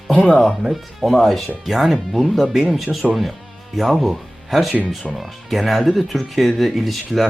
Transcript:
Ona Ahmet, ona Ayşe. Yani bunda benim için sorun yok. Yahu her şeyin bir sonu var. Genelde de Türkiye'de ilişkiler